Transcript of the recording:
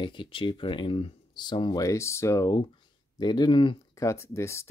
Make it cheaper in some way, so they didn't cut this.